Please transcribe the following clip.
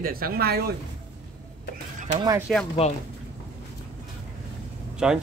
Để sáng mai thôi. Sáng mai xem, vâng. Chào anh.